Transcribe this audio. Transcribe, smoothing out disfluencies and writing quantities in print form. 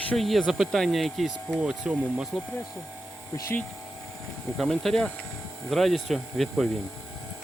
Якщо є запитання якісь по цьому маслопресу, пишіть у коментарях, з радістю відповім.